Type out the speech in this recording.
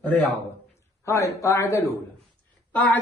رياضة. هاي القاعدة الأولى.